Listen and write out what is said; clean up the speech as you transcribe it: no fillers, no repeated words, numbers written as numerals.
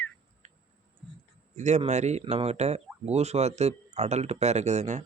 இதே மாதிரி நம்மக்கிட்ட கூஸ் வாத்து அடல்ட் பேர் இருக்குதுங்க.